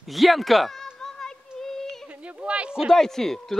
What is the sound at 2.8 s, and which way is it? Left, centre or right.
Speech, centre.